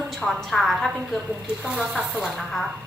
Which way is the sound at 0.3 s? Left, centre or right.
Centre.